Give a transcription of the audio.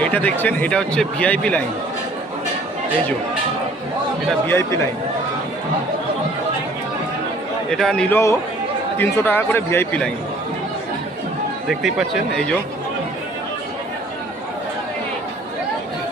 এটা দেখছেন, এটা হচ্ছে ভিআইপি লাইন। এই যে এটা ভিআইপি লাইন, এটা নিল 300 টাকা করে ভিআইপি লাইন, দেখতেই পাচ্ছেন। এই যে।